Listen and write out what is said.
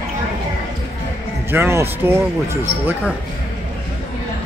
The general store, which is liquor.